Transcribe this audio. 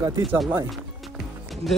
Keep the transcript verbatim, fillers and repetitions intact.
गति चल रहा है।